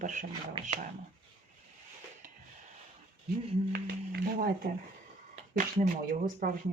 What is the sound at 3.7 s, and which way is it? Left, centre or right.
Speech, right.